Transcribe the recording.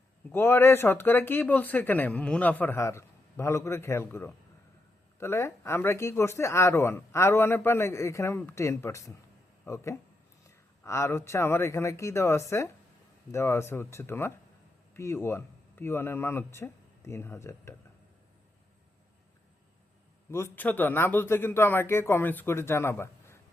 গড়ে শতকরা কি বলছে এখানে? মুনাফার হার। ভালো করে খেয়াল করো। তাহলে আমরা কি করছি? আর ওয়ান, আর ওয়ানের পান এখানে 10%, ওকে। আর হচ্ছে আমার এখানে কি দেওয়া আছে? দেওয়া আছে হচ্ছে তোমার P1। P ওয়ানের মান হচ্ছে 3000 টাকা। বুঝছো তো? না বুঝলে কিন্তু আমাকে কমেন্টস করে জানাবা।